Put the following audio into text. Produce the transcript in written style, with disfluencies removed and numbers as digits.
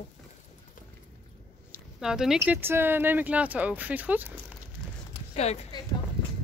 Nou, Danique, dit neem ik later ook. Vind je het goed? Kijk.